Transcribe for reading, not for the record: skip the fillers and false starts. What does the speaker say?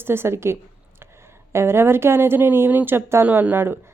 సరికి. ఎవరెవరికి అనేది నేను ఈవినింగ్ చెప్తాను అన్నాడు.